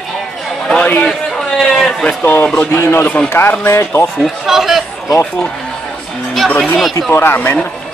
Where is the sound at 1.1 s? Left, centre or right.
Centre.